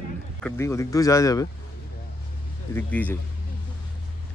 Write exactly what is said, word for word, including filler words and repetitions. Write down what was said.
দিয়ে ওদিক দিয়েও যাওয়া যাবে, এদিক দিয়ে যাই।